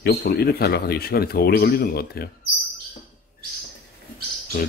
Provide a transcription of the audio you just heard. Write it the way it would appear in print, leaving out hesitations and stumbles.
옆으로 이렇게 하려고 하니까 시간이 더 오래 걸리는 것 같아요.